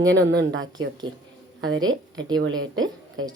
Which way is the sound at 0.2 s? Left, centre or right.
Right.